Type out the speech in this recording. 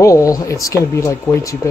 Roll, it's going to be like way too big.